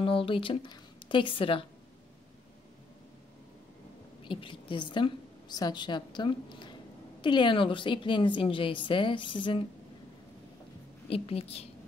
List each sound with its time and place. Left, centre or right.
0.0 s speech: left
4.2 s a woman's voice: centre
11.1 s a woman's voice: left